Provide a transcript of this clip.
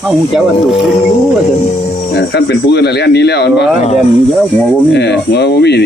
เฮาฮู้จักว่าตัวคุณอยู่ว่าซั่น เออ คันเป็นผู้อื่นแล้วแล่นหนีแล้วแม่นบ่ เออ แล่นหนีแล้ว หัวบ่มี เออ หัวบ่มีน